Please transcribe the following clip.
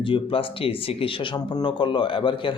Angioplasty চিকিৎসা সম্পন্ন করল এভারকেয়ার।